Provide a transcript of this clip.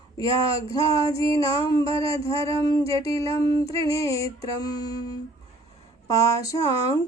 వ్యాఘ్రాజినాంబరధరం జటిలం త్రినేత్రం.